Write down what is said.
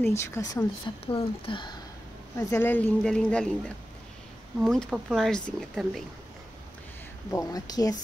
Identificação dessa planta, mas ela é linda, linda, linda. Muito popularzinha também. Bom, aqui é